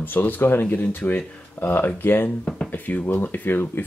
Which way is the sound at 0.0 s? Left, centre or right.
Left.